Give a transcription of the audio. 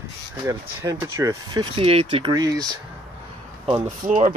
I got a temperature of 58 degrees on the floor, but